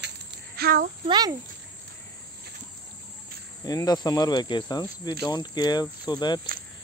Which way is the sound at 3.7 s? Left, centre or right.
Left.